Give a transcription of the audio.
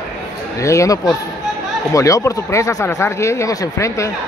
Sigue yendo como león por su presa, Salazar sigue yéndose enfrente.